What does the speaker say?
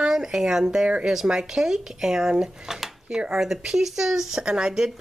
And there is my cake, and here are the pieces, and I did